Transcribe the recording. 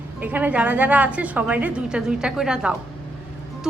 এখানে যারা যারা আছে সবাইরে দুইটা দুইটা করে দাও।